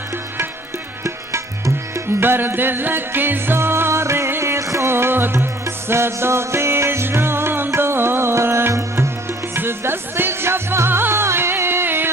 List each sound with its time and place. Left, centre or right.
2.1 s music: right
4.9 s music: right
9.6 s music: right